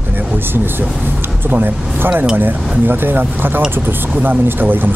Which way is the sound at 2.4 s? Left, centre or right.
Right.